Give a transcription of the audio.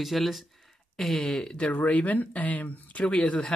Oficiales de Raven. Creo que ya es